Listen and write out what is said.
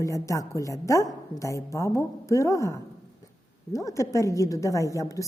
Коляда, коляда, дай бабо пирога. Ну, а тепер, діду, давай я буду.